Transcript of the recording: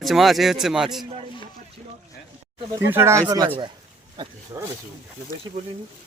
মাছ, এই হচ্ছে মাছ। 300 টাকা করে লাগবে। বেশি বলিনি।